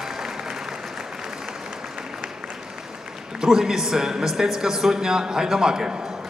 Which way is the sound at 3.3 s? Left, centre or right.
Centre.